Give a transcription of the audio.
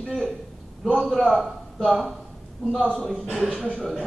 Şimdi Londra'da bundan sonraki gelişme şöyle.